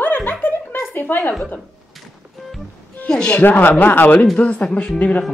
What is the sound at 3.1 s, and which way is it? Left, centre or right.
Speech, centre.